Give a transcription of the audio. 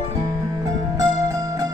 (no speech)